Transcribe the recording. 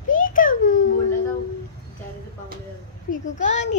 पीकाबू। बोला था बेचारे से पाँव में। पीकू कहाँ?